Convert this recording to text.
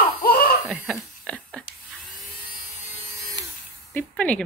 Tip பண்ணிக்க.